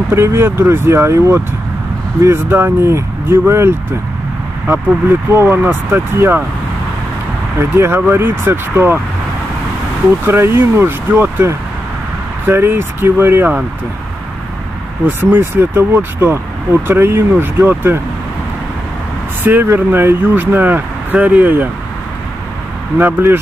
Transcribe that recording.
Привет, друзья! И вот в издании Die Welt опубликована статья, где говорится, что Украину ждет корейский вариант. В смысле того, что Украину ждет Северная и Южная Корея на ближайшем.